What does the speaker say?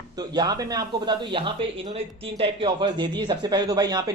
तो यहाँ पे मैं आपको बता दूं, यहाँ पे इन्होंने तीन टाइप के ऑफर्स दे दिए। सबसे पहले तो भाई यहाँ पे